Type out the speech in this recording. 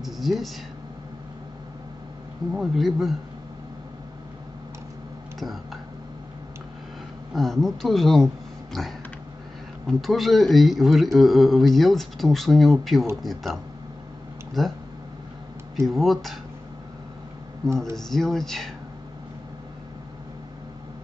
Здесь мы могли бы так. А, ну тоже он тоже выделывается, потому что у него pivot не там. Да? Pivot надо сделать.